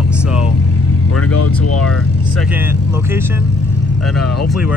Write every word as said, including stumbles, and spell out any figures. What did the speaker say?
So we're gonna go to our second location, and uh, hopefully we're